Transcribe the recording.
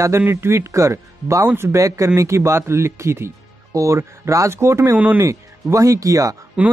यादव ने ट्वीट कर bounce back करने की बात लिखी थी और राजकोट में उन्होंने वही किया।